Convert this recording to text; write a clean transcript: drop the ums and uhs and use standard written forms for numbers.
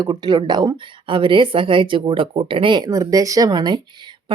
കുട്ടികളുണ്ടാവും, അവരെ സഹായിച്ച് കൂടെ കൂട്ടണേ, നിർദ്ദേശമാണ്.